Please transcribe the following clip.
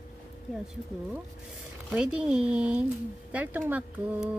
띄워주고, 웨딩이 짤뚱맞고.